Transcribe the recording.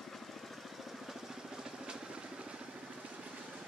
(no speech)